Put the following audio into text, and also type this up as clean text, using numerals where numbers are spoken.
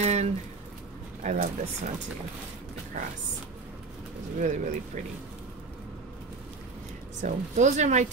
I love this one too, the cross. It's really, really pretty. So those are my